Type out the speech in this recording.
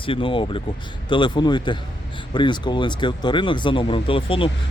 Обліку. Телефонуйте в Рівненсько-Волинський авторинок за номером телефону.